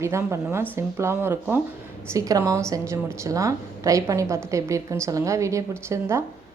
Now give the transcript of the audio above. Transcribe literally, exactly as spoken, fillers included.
தான் பண்ணுவேன். சிம்பிளாகவும் இருக்கும், சீக்கிரமாகவும் செஞ்சு முடிச்சிடலாம். ட்ரை பண்ணி பார்த்துட்டு எப்படி இருக்குன்னு சொல்லுங்கள். வீடியோ பிடிச்சிருந்தா.